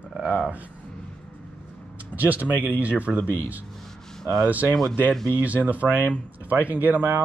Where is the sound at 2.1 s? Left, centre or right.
Right.